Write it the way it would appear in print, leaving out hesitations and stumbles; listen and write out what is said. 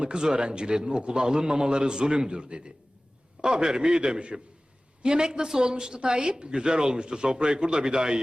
Kız öğrencilerin okula alınmamaları zulümdür dedi. Aferin, iyi demişim. Yemek nasıl olmuştu Tayyip? Güzel olmuştu. Sofrayı kur da bir daha yiyelim.